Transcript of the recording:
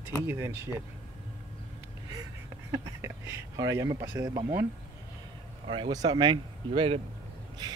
Teeth and shit. Alright, ya me pasé de mamón. Alright, what's up, man? You ready to?